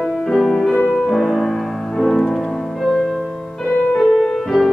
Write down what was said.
(no speech)